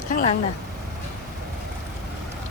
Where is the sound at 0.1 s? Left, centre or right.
Left.